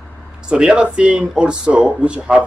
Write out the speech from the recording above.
So the other thing also which you have